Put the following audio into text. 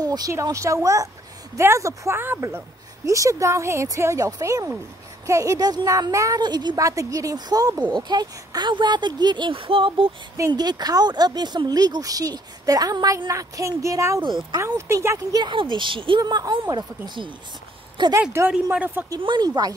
Bullshit don't show up, there's a problem. You should go ahead and tell your family. Okay, it does not matter if you about to get in trouble, okay? I'd rather get in trouble than get caught up in some legal shit that I might not can get out of. I don't think I can get out of this shit, even my own motherfucking kids. Because that's dirty motherfucking money right